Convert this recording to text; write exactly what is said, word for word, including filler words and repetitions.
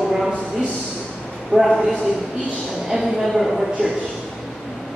Programs this practice in each and every member of our church.